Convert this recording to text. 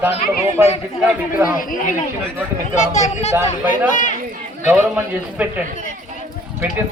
దాంట్లో రూపాయి చిక్క విగ్రహం, మీరు ఇచ్చినటువంటి విగ్రహం పెట్టి దానిపైన గౌరవం చేసి పెట్టండి. పెట్టిన.